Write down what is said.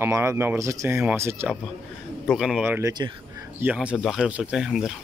अमानत में आप रख सकते हैं, वहाँ से आप टोकन वगैरह लेके यहाँ से दाखिल हो सकते हैं अंदर।